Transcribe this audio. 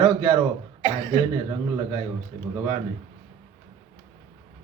ક્યારો આ દેહને રંગ લગાવ્યો છે ભગવાને.